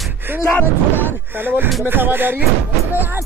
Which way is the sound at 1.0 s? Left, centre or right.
Right.